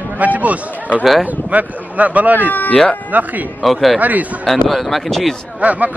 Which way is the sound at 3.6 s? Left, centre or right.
Centre.